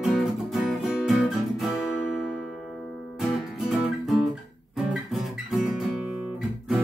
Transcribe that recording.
(no speech)